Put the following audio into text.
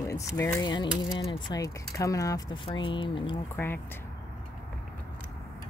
It's very uneven. It's like coming off the frame and all cracked.